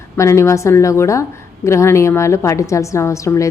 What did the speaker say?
మన నివాసంలో కూడా గ్రహణ నియమాలు పాటించాల్సిన అవసరం లేదు.